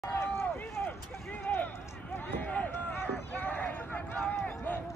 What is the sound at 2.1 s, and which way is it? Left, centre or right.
Run, left.